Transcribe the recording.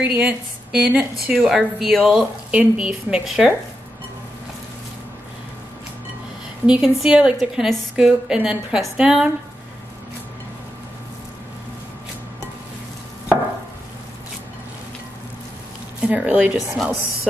Ingredients into our veal and beef mixture. And you can see I like to kind of scoop and then press down. And it really just smells